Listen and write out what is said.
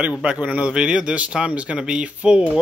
We're back with another video. This time is going to be for